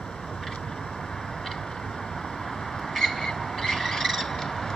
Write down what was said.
(no speech)